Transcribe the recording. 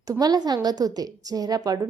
तुम्हाला सांगत होते, चेहरा पाडून.